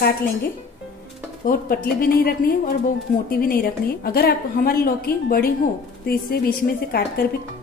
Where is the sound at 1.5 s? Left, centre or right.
Left.